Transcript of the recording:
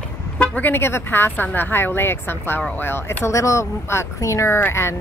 We're gonna give a pass on the high oleic sunflower oil. It's a little cleaner and